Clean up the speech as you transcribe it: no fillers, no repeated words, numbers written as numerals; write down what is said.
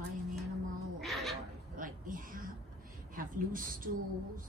By an animal, or like you have loose stools.